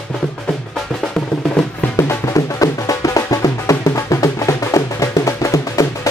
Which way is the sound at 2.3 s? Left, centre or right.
Left.